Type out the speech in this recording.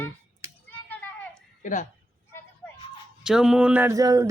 যমুনার জল।